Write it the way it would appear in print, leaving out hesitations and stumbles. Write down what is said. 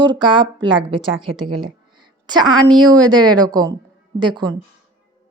Cup লাগবে চা খেতে গেলে। চা নিয়েও এদের এরকম দেখুন।